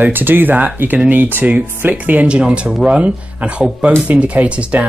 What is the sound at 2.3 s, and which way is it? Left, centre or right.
Speech, right.